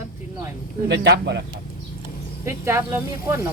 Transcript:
สินหน่อยมื้อคืน ได้จับบ่ล่ะครับ ได้จับแล้วมีคนเอา